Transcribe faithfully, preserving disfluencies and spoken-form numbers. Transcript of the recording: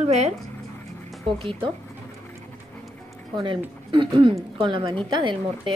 Poquito con el con la manita del mortero.